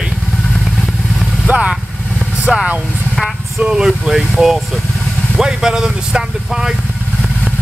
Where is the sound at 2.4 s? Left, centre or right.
Centre.